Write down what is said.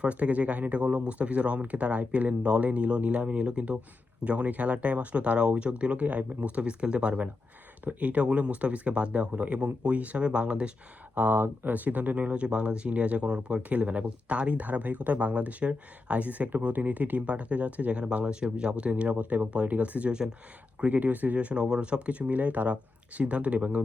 First থেকে যে কাহিনীটা করলো, মুস্তাফিজুর রহমানকে তারা আইপিএল এর দলে নিল, নিলামে নিল, কিন্তু যখন এই খেলার টাইম আসলো তারা অভিযোগ দিল কি মুস্তাফিজ খেলতে পারবে না। তো এইটা বলে মুস্তাফিজকে বাদ দেওয়া হলো এবং ওই হিসাবে বাংলাদেশ সিদ্ধান্ত নিল যে বাংলাদেশ ইন্ডিয়া যে কোনো প্রকার খেলবে না। এবং তারই ধারাবাহিকতায় বাংলাদেশের আইসিসি একটা প্রতিনিধি টিম পাঠাতে যাচ্ছে, যেখানে বাংলাদেশের যাবতীয় নিরাপত্তা এবং পলিটিক্যাল সিচুয়েশন, ক্রিকেটীয় সিচুয়েশন, ওভারঅল সব কিছু মিলাই তারা সিদ্ধান্ত নেবে। এবং